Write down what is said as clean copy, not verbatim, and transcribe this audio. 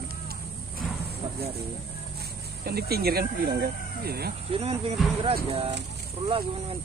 Empat jari. Kan di pinggir kan aku bilang kan. Iya ya. Sini main pinggir-pinggir aja. Perlu lagi main.